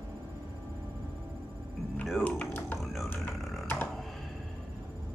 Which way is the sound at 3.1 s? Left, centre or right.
Left.